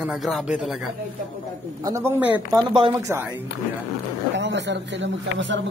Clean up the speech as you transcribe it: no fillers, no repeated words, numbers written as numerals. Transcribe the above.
Na grabe talaga. Ano bang paano ba kayo magsaing, kuya? Tanga, masarap sila magsama. Masarap.